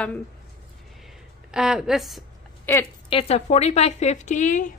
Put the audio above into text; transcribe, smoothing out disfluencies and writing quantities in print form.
It's a 40 by 50.